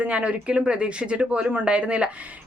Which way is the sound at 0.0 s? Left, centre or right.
Right.